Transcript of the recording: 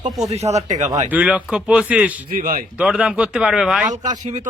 25,000 টাকা ভাই। 2,25,000। জি ভাই। দরদাম করতে পারবে ভাই? হালকা সীমিত।